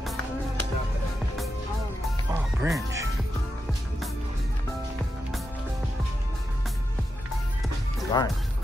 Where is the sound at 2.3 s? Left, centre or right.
Centre.